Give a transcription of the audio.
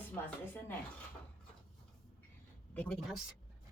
Christmas, isn't it? Decorating house.